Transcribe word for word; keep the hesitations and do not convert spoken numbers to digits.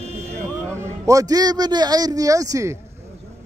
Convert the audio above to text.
وديما يعايرني ياسي.